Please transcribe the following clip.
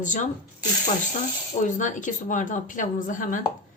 Alacağım ilk başta. O yüzden 2 su bardağı pilavımızı hemen